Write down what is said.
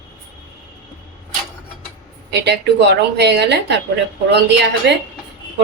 এটা একটু গরম হয়ে গেলে তারপরে ফোড়ন দেওয়া হবে।